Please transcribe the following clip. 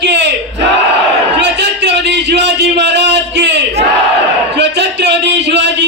की, शिवछत्रपती शिवाजी महाराज की, शिवछत्रपती शिवाजी.